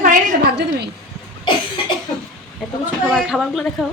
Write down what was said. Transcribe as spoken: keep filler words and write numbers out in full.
ভাবছো তুমি? এত কিছু খাবার, খাবারগুলো দেখাও।